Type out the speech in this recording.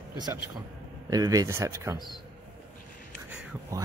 Decepticon. It would be a Decepticon. Why?